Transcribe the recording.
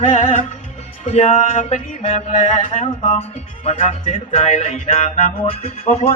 ม อยากเป็นอีแหม่มแล้วต้องมาทำเจ็บใจและอีนางน้ำมนต์บ่พ้น